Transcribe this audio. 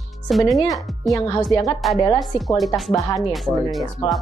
Sebenarnya yang harus diangkat adalah si kualitas bahannya sebenarnya. Kalau